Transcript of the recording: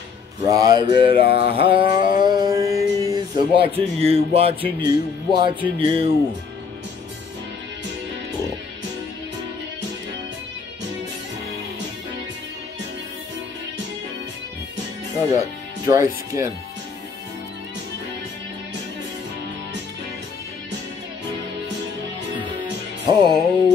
Private eyes are watching you, watching you, watching you. I got dry skin. Oh.